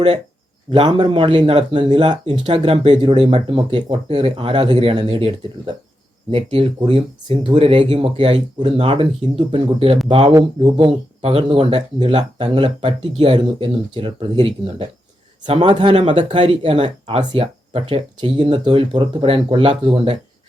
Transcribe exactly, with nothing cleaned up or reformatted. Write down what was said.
Glamour modelling നടത്തുന്ന Nila Instagram പേജിലൂടെയും മറ്റുമൊക്കെ ഒട്ടേറെ ആരാധകരെയാണ് നേടിയെടുത്തിട്ടുള്ളത്. നെറ്റിയിൽ കുറിയും സിന്ദൂര രേഖയുമൊക്കെയായി ഒരു നാടൻ ഹിന്ദു പെൺകുട്ടിയുടെ ഭാവവും രൂപവും പകർന്നുകൊണ്ട് നിള തങ്ങളെ പറ്റിക്കുകയായിരുന്നു എന്നും ചിലർ പ്രതികരിക്കുന്നുണ്ട്. സമാധാന മതക്കാരിയാണ് ആസിയ. പക്ഷേ ചെയ്യുന്ന തൊഴിൽ പുറത്തു പറയാൻ കൊള്ളാത്തതുകൊണ്ട്.